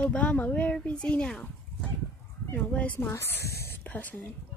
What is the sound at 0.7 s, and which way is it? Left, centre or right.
Speech, centre.